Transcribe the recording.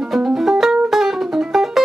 (no speech)